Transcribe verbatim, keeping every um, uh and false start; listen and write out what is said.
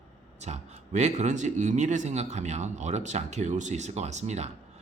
자, 왜 그런지 의미를 생각하면 어렵지 않게 외울 수 있을 것 같습니다.